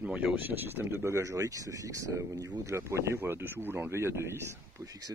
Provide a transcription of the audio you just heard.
Il y a aussi un système de bagagerie qui se fixe au niveau de la poignée. Voilà, dessous vous l'enlevez, il y a deux vis. Vous pouvez fixer